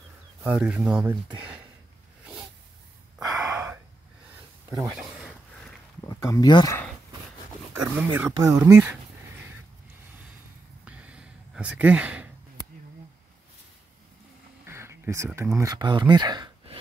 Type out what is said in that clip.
Abrir nuevamente. Pero bueno, voy a cambiar, colocarme mi ropa de dormir. Así que listo, ya tengo mi ropa de dormir.